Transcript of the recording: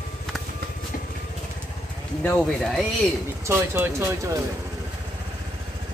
Đi đâu về đấy? Đi chơi chơi chơi chơi.